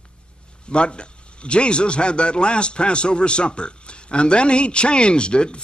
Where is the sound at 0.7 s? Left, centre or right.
Left.